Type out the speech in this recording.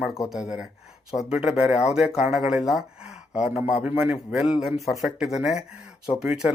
ಮಾಡ್ಕೋತಾ ಇದ್ದಾರೆ. ಸೊ ಅದು ಬಿಟ್ಟರೆ ಬೇರೆ ಯಾವುದೇ ಕಾರಣಗಳಿಲ್ಲ. ನಮ್ಮ ಅಭಿಮನ್ಯು well and perfect ಇದ್ದಾನೆ. So future.